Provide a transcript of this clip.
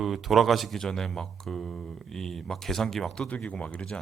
돌아가시기 전에 막 이 막 계산기 막 두들기고 막 이러지.